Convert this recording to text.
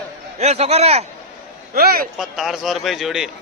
ಏ ಸೌಕಾರ. 76,000 ರೂಪಾಯಿ ಜೋಡಿ.